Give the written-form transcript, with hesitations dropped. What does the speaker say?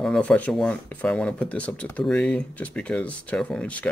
I don't know if I want to put this up to 3, just because terraforming just got